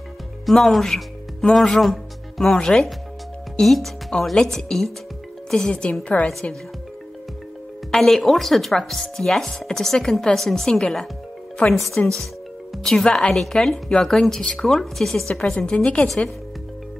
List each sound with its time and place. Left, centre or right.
0.5 s chopping: centre
1.5 s speech: centre
3.6 s chopping: centre
5.5 s speech: centre
7.9 s chopping: centre
15.5 s a woman's voice: centre